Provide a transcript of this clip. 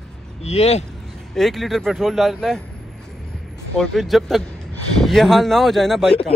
ये 1 litre petrol डालता है और फिर जब तक ये हाल ना हो जाए ना बाइक का।